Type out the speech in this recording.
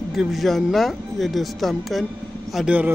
ግብዣና የደስታም ቀን አደረጉ።